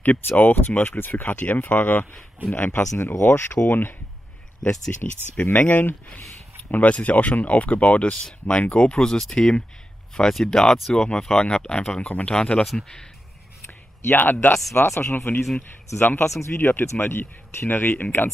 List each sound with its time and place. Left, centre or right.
0.0 s speech: left
4.6 s speech: centre
5.5 s speech: left; by 13.0 s centre
14.0 s speech: left
14.7 s speech: left
16.3 s speech: left
16.9 s speech: left